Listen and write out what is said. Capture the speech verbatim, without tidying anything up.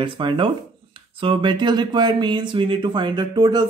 Let's find out. So material required means we need to find the total.